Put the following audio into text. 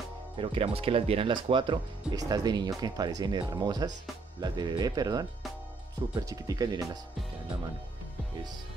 Pero queríamos que las vieran las cuatro. Estas de niño que me parecen hermosas. Las de bebé, perdón. Súper chiquiticas, mírenlas, en la mano. Es